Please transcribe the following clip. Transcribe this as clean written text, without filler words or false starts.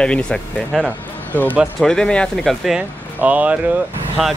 भी नहीं सकते, है ना। तो बस थोड़ी देर में यहाँ से निकलते हैं। और हाँ,